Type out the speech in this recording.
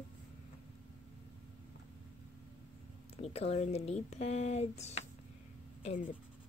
Then you color in the knee pads and the